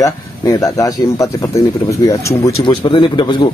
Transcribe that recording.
Ya. Nih tak kasih 4 seperti ini bunda bosku ya. Jumbo-jumbo seperti ini bunda bosku.